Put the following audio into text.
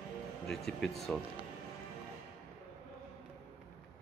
GT 500.